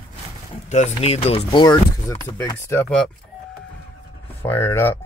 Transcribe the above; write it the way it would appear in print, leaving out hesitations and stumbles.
Does need those boards because it's a big step up. Fire it up.